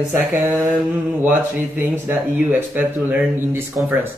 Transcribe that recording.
Second, what three things that you expect to learn in this conference?